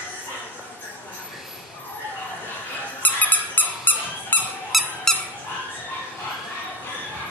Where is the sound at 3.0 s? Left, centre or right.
Left.